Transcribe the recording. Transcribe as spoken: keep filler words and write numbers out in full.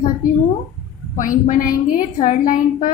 दिखाती हूँ। पॉइंट बनाएंगे थर्ड लाइन पर।